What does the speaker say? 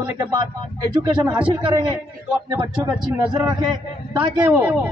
होने के बाद एजुकेशन हासिल करेंगे तो अपने बच्चों पर अच्छी नजर रखें ताकि वो।